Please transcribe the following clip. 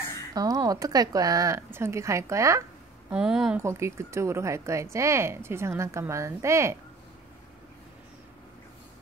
어떡할 거야? 저기 갈 거야? 거기 그쪽으로 갈 거야, 이제? 제 장난감 많은데?